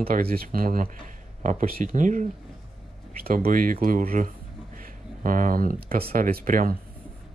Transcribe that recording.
Так, здесь можно опустить ниже, чтобы иглы уже касались прям.